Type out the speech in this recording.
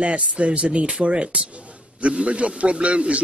Unless there's a need for it. The major problem is